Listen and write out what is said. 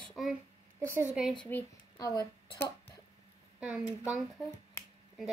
On. This is going to be our top bunker, and